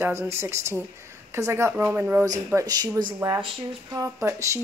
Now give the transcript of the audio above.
2016. Because I got Roman Rosie, but she was last year's prop, but she